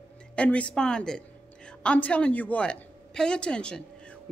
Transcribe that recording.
And responded, I'm telling you what, pay attention.